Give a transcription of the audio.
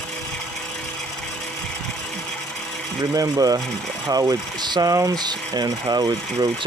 Remember how it sounds and how it rotates.